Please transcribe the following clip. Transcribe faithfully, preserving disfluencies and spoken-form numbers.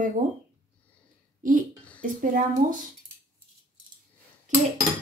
Fuego y esperamos que